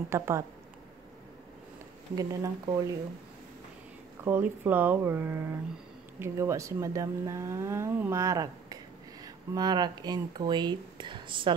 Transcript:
Tapat. Ganda ng oh. Cauliflower. Gagawa si Madam ng marak. Marak in Kuwait.